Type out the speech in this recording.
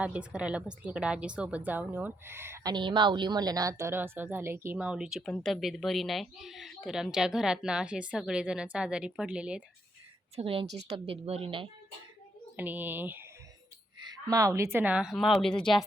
अभ्यास करायला बसली इकडं आजीसोबत जाऊन येऊन. आणि माऊली म्हणलं ना तर असं झालं की माऊलीची पण तब्येत बरी नाही. तर आमच्या घरात ना असे सगळेजणच आजारी पडलेले आहेत, सगळ्यांचीच तब्येत बरी नाही. आणि माऊलीचं जास्त.